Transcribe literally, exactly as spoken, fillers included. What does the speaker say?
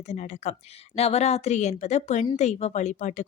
நடக்கும். நவராத்திரி என்பது பெண் தெய்வ வழிபாட்டு.